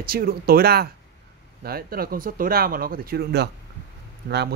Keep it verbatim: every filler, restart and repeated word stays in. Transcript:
Chịu đựng tối đa. Đấy, tức là công suất tối đa mà nó có thể chịu đựng được là.